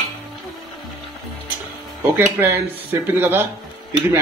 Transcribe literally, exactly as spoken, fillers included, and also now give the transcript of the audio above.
Okay friends, చెప్పింది కదా ఇది.